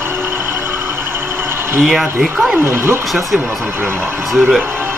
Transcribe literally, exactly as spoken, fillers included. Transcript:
いや、でかいもん、ブロックしやすいもんな、その車。ずるい。